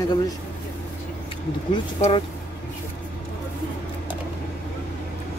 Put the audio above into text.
Говоришь? Буду курицу пороть.